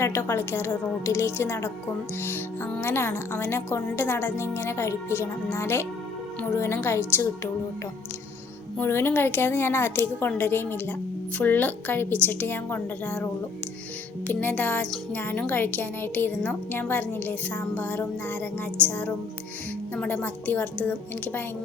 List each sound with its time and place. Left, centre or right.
0.0 s a woman's voice: left
2.8 s a woman's voice: left
8.8 s a woman's voice: left
14.3 s speech: left
20.1 s speech: left